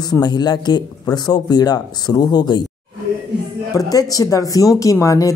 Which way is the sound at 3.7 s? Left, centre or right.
Centre.